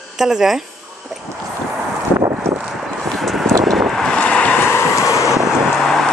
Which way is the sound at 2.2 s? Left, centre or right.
Right.